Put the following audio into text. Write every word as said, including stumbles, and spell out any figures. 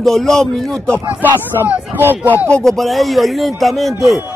Los minutos pasan poco a poco para ellos, lentamente.